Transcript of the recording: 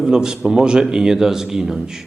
Pewno wspomoże i nie da zginąć.